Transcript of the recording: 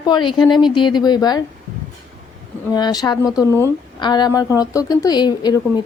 পর এখানে আমি দিয়ে দিব এবার স্বাদ মতো নুন। আর আমার ঘনত্ব কিন্তু এরকমই।